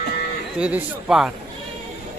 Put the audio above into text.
30 পার।